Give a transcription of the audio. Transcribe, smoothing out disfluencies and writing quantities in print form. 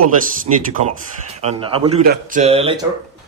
All this need to come off, and I will do that later.